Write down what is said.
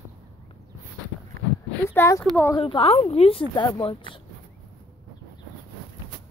This basketball hoop, I don't use it that much.